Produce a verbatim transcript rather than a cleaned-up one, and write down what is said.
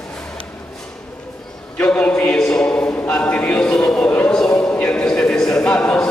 Yo confieso ante Dios Todopoderoso y ante ustedes, hermanos,